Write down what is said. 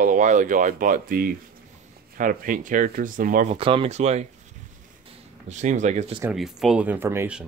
A while ago I bought the How to Paint Characters the Marvel Comics Way, which seems like it's just going to be full of information.